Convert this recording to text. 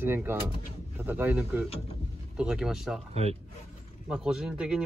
1年間戦い抜くと書きました。はい。まあ個人的に。